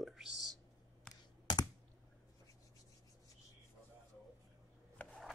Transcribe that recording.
Oilers.